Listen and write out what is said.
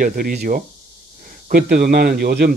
드리죠. 그때도 나는 요즘.